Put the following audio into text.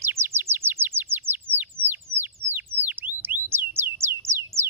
(no speech)